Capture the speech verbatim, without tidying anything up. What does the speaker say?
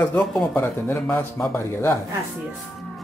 Las dos como para tener más, más variedad. Así es.